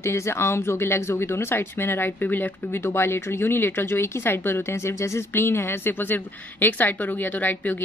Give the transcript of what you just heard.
जैसे आर्म्स हो गए, लेग्स हो गए, दोनों साइड्स में ना, राइट पे भी लेफ्ट पे भी, दो बायलेटरल, यूनिलेटरल जो एक ही साइड पर होते हैं सिर्फ, जैसे स्प्लीन है सिर्फ और सिर्फ एक साइड पर हो गया तो राइट पे हो गया।